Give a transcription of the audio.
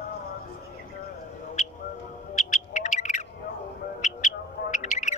(no speech)